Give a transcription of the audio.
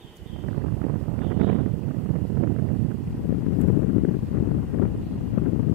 (no speech)